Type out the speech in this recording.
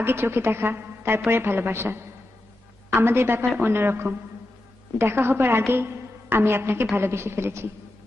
আগে চোখে দেখা, তারপরে ভালোবাসা। আমাদের ব্যাপার অন্যরকম। দেখা হবার আগেই আমি আপনাকে ভালোবেসে ফেলেছি।